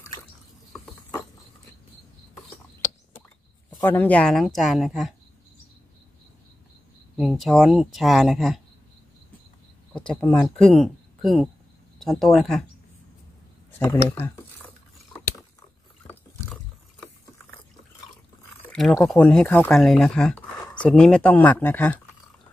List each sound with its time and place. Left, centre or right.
3.7 s speech: centre
7.2 s speech: centre
9.9 s speech: centre
14.0 s speech: centre
16.0 s a sound: centre
18.7 s speech: centre